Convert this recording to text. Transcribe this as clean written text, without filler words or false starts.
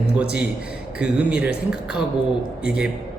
거지 그 의미를 생각하고 이게.